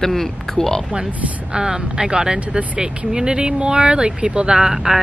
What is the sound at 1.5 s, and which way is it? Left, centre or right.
Speech, right.